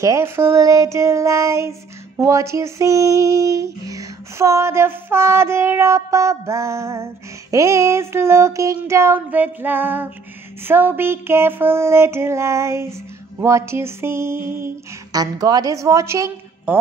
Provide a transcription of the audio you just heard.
Careful little eyes, what you see. For the Father up above is looking down with love. So be careful, little eyes, what you see. And God is watching.